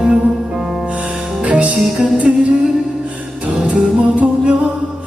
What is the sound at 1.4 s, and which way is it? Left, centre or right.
Music, right.